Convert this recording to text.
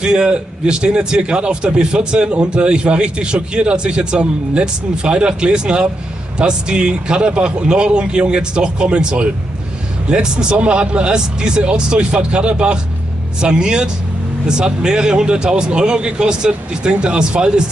Wir stehen jetzt hier gerade auf der B14 und ich war richtig schockiert, als ich jetzt am letzten Freitag gelesen habe, dass die Katterbach-Nordumgehung jetzt doch kommen soll. Letzten Sommer hat man erst diese Ortsdurchfahrt Katterbach saniert. Das hat mehrere hunderttausend Euro gekostet. Ich denke, der Asphalt ist